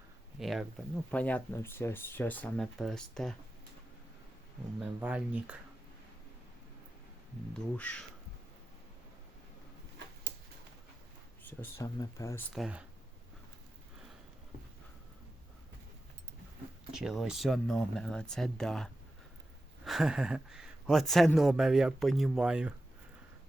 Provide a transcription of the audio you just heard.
Якби, ну, понятно, все саме просте. Умивальник, душ. Все саме просте. Чи ось номер, оце да. Оце номер, я понимаю.